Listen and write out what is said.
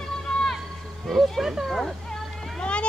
Come on.